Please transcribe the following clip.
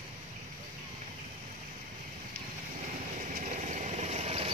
(no speech)